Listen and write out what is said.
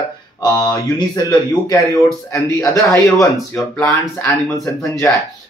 Unicellular eukaryotes, and the other higher ones, your plants, animals and fungi.